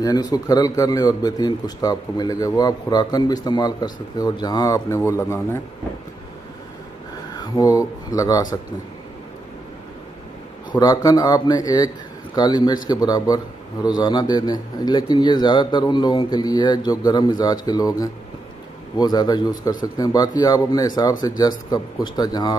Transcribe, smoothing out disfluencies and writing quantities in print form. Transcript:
यानी उसको खरल कर लें और बेहतरीन कुश्ता आपको मिलेगा। वो आप खुराकन भी इस्तेमाल कर सकते हैं और जहाँ आपने वो लगाना है वो लगा सकते हैं। खुराकन आपने एक काली मिर्च के बराबर रोज़ाना दे दें, लेकिन ये ज़्यादातर उन लोगों के लिए है जो गर्म मिजाज के लोग हैं, वो ज़्यादा यूज़ कर सकते हैं। बाकी आप अपने हिसाब से जस्त का कुश्ता जहाँ।